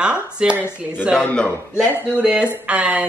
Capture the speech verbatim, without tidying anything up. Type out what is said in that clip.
Seriously. So You don't know. Let's do this and.